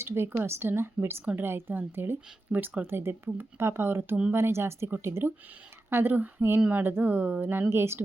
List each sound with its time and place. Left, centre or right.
0.0 s a woman's voice: right
7.7 s speech: right